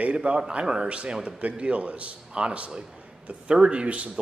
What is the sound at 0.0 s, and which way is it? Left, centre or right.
Speech, right.